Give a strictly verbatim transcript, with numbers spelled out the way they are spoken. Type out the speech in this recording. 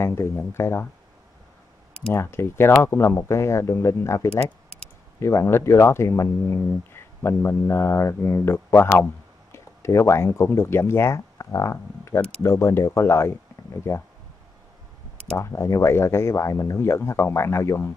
Từ những cái đó nha. Thì cái đó cũng là một cái đường link affiliate. Nếu bạn click vô đó thì mình mình mình được hoa hồng, thì các bạn cũng được giảm giá đó, đôi bên đều có lợi, được chưa? Đó là như vậy là cái, cái bài mình hướng dẫn. Còn bạn nào dùng.